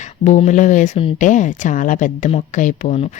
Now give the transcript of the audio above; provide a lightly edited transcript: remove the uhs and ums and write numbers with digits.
భూమిలో వేసుంటే చాలా పెద్ద మొక్క అయిపోను.